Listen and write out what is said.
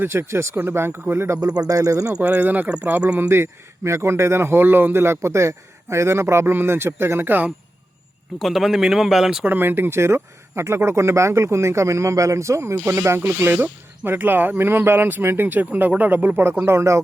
Check చేసుకోండి బ్యాంకుకు వెళ్ళి డబ్బులు పడ్డాయా లేదని. ఒకవేళ ఏదైనా అక్కడ ప్రాబ్లం ఉంది, మీ అకౌంట్ ఏదైనా హోల్డ్లో ఉంది, లేకపోతే ఏదైనా ప్రాబ్లం ఉంది అని చెప్తే కనుక కొంతమంది మినిమం బ్యాలెన్స్ కూడా మెయింటైన్ చేయరు. అట్లా కూడా కొన్ని బ్యాంకులకు ఉంది ఇంకా మినిమం బ్యాలెన్స్, మీకు కొన్ని బ్యాంకులకు లేదు. మరి ఇట్లా minimum balance maintain చేయకుండా కూడా డబ్బులు పడకుండా ఉండే.